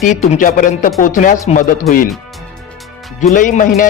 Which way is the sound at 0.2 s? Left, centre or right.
Left.